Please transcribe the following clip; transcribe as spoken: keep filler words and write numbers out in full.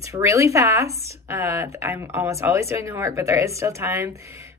It's really fast. Uh, I'm almost always doing homework, but there is still time.